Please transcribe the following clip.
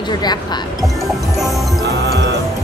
Your jackpot.